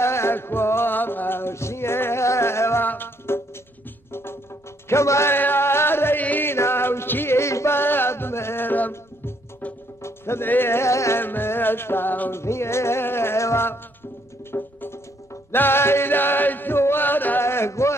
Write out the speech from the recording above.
كما يرينا وشي باب مرم سبعي مستوفيوا لا إله.